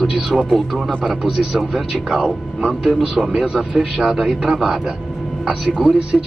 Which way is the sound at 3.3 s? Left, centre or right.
Centre.